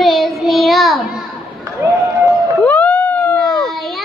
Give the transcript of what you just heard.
Raise me up. When I